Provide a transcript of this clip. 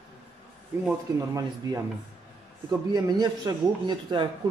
I młotkiem normalnie zbijamy. Tylko bijemy nie w przegub, nie tutaj jak